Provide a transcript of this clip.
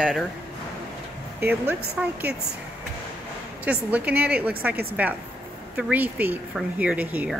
Better. It looks like it's, just looking at it, it looks like it's about 3 feet from here to here.